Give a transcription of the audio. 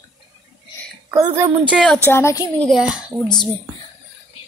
कल तो मुझे अचानक ही मिल गया वुड्स में।